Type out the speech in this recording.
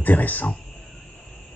Intéressant.